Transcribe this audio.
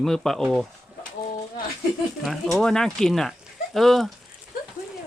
มือปะโอ โอค่ะ นะโอ้น่ากินอ่ะ เออ